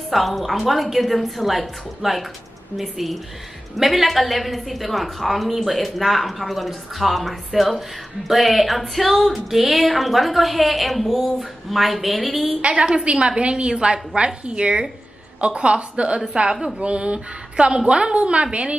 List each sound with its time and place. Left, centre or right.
0.1 s music: centre
12.6 s a woman's voice: right
16.5 s speech: centre
16.8 s a woman's voice: right